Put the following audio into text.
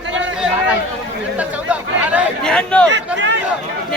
93.